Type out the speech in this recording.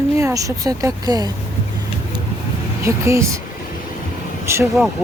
А що це таке? Якийсь чи вагон.